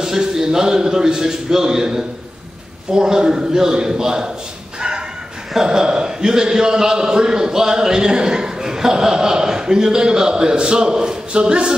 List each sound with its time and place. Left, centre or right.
0.0 s a man's voice: centre
4.7 s bow-wow: centre
5.6 s a man's voice: centre